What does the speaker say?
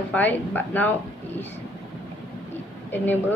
Wi-Fi, but now is enabled.